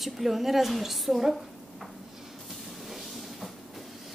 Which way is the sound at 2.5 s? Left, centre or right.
Centre.